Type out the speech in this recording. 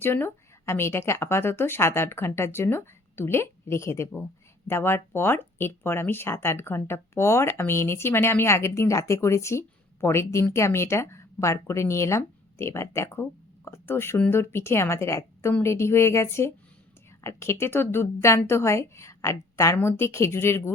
জন্য আমি এটাকে আপাতত 7-8 ঘন্টার জন্য তুলে রেখে দেব। দেওয়ার পর এরপর আমি 7-8 ঘন্টা পর আমি এনেছি, মানে আমি আগের দিন রাতে করেছি, পরের দিনকে আমি এটা বার করে নিয়ে এলাম। তো এবার দেখো কত সুন্দর পিঠে আমাদের একদম রেডি হয়ে গেছে। আর খেতে তো দুর্দান্ত হয়, আর তার মধ্যে খেজুরের গুড়।